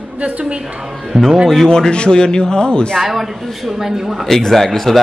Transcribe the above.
Just to meet. No, you wanted to show your new house. Yeah, I wanted to show my new house. Exactly. So